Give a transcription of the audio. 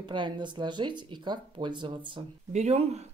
Правильно сложить и как пользоваться. Берем.